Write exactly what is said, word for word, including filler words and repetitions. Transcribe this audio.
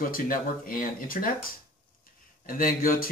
Go to network and internet, and then go to